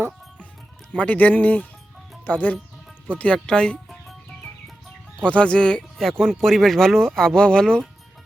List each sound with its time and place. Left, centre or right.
0.9 s speech: left
5.2 s speech: centre